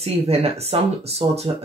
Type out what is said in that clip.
Receiving some sort of